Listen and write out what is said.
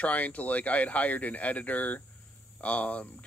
Trying to, like, I had hired an editor.